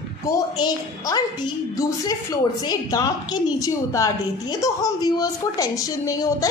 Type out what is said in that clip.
को एक आंटी दूसरे फ्लोर से डांट के नीचे उतार देती है, तो हम व्यूअर्स को टेंशन नहीं होता।